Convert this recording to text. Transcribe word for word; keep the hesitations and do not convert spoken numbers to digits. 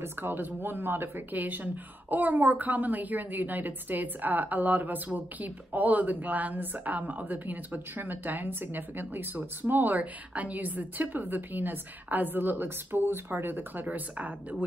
Is called as one modification, or more commonly here in the United States, uh, a lot of us will keep all of the glans um, of the penis but trim it down significantly so it's smaller, and use the tip of the penis as the little exposed part of the clitoris, uh,